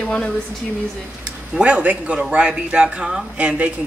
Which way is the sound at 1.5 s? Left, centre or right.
Centre.